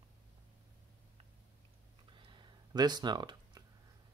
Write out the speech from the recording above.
This note.